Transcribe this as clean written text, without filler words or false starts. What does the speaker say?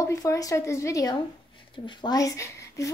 Before I start this video, there were flies.